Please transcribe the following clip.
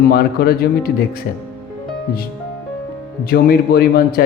Mark করা জমিটি দেখছেন, জমির পরিমাণ।